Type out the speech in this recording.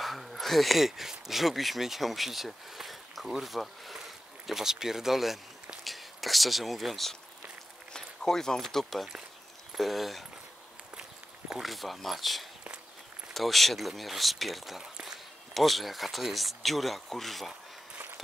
Lubić mnie nie musicie. Kurwa. Ja was pierdolę. Tak szczerze mówiąc. Chuj wam w dupę. Kurwa mać. To osiedle mnie rozpierdala. Boże, jaka to jest dziura, kurwa.